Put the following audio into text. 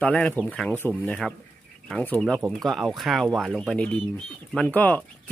ตอนแรกผมขังสุ่มนะครับ ขังสุ่มแล้วผมก็เอาข้าวหว่านลงไปในดิน มันก็